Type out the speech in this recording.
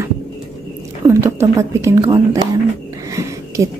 Untuk tempat bikin konten gitu.